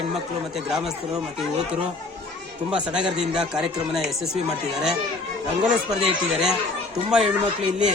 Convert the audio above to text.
ಹೆಣ್ಮಕ್ಳು ಮತ್ತು ಗ್ರಾಮಸ್ಥರು ಮತ್ತು ಯುವಕರು ತುಂಬ ಸಡಗರದಿಂದ ಕಾರ್ಯಕ್ರಮನ ಯಶಸ್ವಿ ಮಾಡ್ತಿದ್ದಾರೆ. ರಂಗೋಲಿ ಸ್ಪರ್ಧೆ ಇಟ್ಟಿದ್ದಾರೆ. ತುಂಬ ಹೆಣ್ಮಕ್ಳು ಇಲ್ಲಿ.